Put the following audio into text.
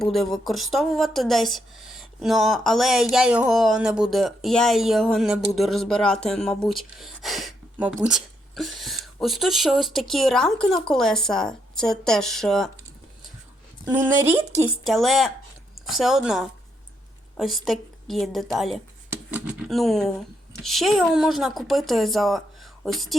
Буде використовувати десь. Ну, але я його не буду розбирати, мабуть. Мабуть. Ось тут ще ось такі рамки на колеса. Це теж, ну, не рідкість, але все одно. Ось такі деталі. Ну, ще його можна купити за ось ті.